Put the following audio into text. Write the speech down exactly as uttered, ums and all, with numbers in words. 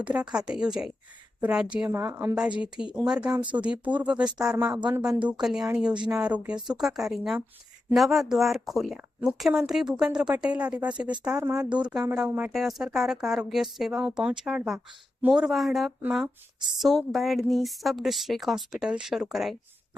ગોધરા ખાતે યોજાઈ. રાજ્યમાં અંબાજીથી ઉમરગામ સુધી પૂર્વ વિસ્તારમાં વનબંધુ કલ્યાણ યોજના આરોગ્ય સુખાકારીના નવા દ્વાર ખોલ્યા. મુખ્યમંત્રી ભૂપેન્દ્ર પટેલ આદિવાસી વિસ્તારમાં દૂર ગામડાઓ માટે અસરકારક આરોગ્ય સેવાઓ પહોંચાડવા મોરવાહડામાં સો બેડની sub district hospital શરૂ કરાઈ.